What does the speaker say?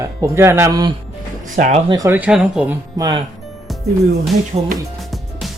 ผมจะนำ สาวในคอลเลกชันของผมมา รีวิวให้ชมอีก